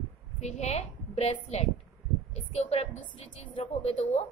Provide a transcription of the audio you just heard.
फिर है ब्रेसलेट, इसके ऊपर आप दूसरी चीज रखोगे तो वो